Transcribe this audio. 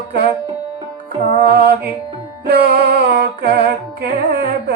ಲೋಕಕ್ಕಾಗಿ ಲೋಕಕ್ಕೆ.